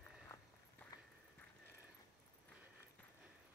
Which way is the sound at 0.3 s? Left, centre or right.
Left.